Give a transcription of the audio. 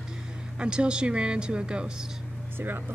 Until she ran into a ghost. Throughout the